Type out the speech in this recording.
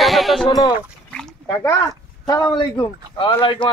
তো শোনো। কাকা সালাম আলাইকুম। ওয়ালাইকুম।